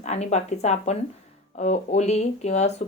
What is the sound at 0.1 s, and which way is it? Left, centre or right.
Speech, left.